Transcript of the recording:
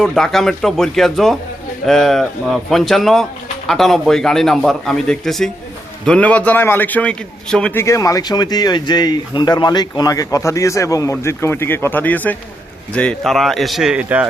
Dhaka metro বৈরকিয়াজ 5598 গাড়ি number আমি দেখতেছি। ধন্যবাদ জানাই মালিক সমিতিকে। মালিক সমিতি ওই যেই হুন্ডার মালিক ওনাকে কথা দিয়েছে এবং মসজিদ কমিটিকে কথা দিয়েছে যে তারা এসে এটা।